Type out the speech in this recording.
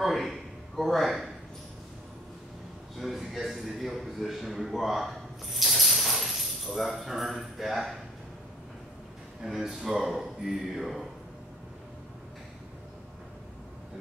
Brody, go right. As soon as he gets to the heel position, we walk. A left turn, back, and then slow, heel.